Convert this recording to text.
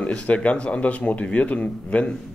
Ist er ganz anders motiviert und wenn